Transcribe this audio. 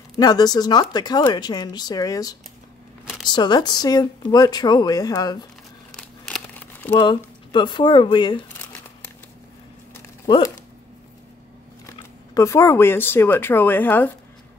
Now this is not the color change series, so let's see what troll we have. Well, before we see what troll we have,